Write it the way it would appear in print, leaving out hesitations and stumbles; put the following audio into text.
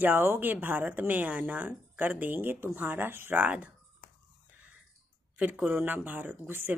जाओगे भारत में आना, कर देंगे तुम्हारा श्राद्ध। फिर कोरोना भारत गुस्से।